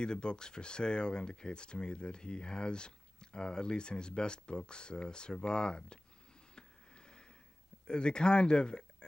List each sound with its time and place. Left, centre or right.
0.0 s speech: left
6.5 s a sound: left
7.8 s speech: left